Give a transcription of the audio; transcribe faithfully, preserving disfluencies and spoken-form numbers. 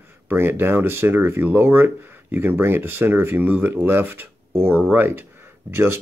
Bring it down to center if you lower it. You can bring it to center if you move it left or right, just